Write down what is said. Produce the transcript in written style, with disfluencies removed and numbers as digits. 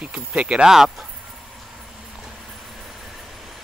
You can pick it up.